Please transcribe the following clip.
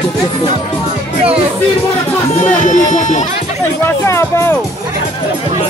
You see what a cost people.